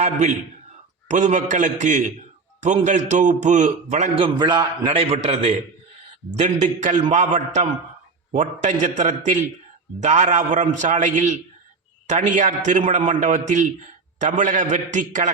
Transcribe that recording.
சார்பில் பொதுமக்களுக்கு பொங்கல் தொகுப்பு வழங்கும் விழா நடைபெற்றது. திண்டுக்கல் மாவட்டம் ஒட்டன்சத்திரத்தில் தாராபுரம் சாலையில் தனியார் திருமண மண்டபத்தில் தமிழக வெற்றி கழக.